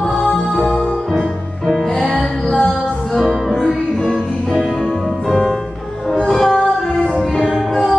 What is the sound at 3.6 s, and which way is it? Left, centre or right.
Music, centre.